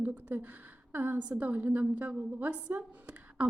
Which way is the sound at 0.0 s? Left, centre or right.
Right.